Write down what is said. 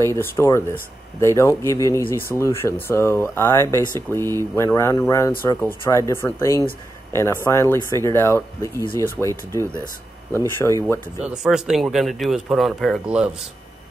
Way to store this. They don't give you an easy solution, so I basically went around and round in circles, tried different things, and I finally figured out the easiest way to do this. Let me show you what to do. So the first thing we're going to do is put on a pair of gloves.